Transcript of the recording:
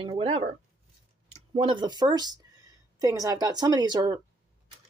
Or whatever. One of the first things I've got, some of these are